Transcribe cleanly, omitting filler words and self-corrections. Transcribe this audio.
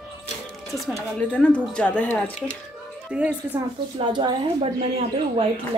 चश्मा लगा लेते हैं ना, धूप ज़्यादा है आजकल। ठीक है, इसके साथ तो प्लाजो आया है, बट मैंने यहाँ पे वाइट।